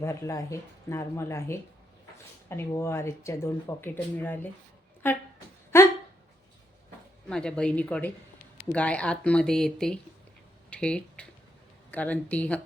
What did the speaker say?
भरला आहे, नॉर्मल आहे. आणि ORSच्या दोन पॉकेट मिळाले. हट हट. माझ्या बहिणीकडे गाय आतमध्ये येते थेट, कारण ती.